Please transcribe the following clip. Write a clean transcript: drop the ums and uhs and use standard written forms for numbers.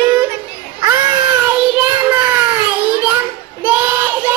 ആയിരമായിരം.